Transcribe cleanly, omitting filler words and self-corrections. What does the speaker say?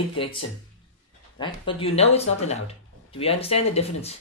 Great sin. Right? But you know it's not allowed. Do we understand the difference?